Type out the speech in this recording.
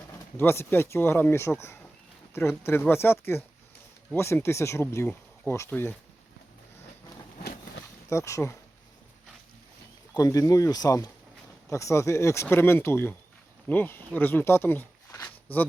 25 кг мішок 3 двадцятки 8 тисяч рублів коштує. Так що комбіную сам, так сказати, експериментую. Ну, результатом.